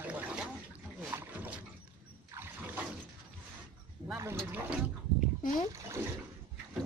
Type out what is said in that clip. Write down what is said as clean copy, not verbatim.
Lát bên nước. Ừ.